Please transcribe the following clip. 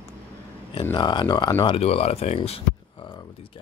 And I know how to do a lot of things with these gadgets.